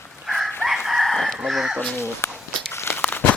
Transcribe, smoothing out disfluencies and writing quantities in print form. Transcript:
มาเบิ่งต้นนี้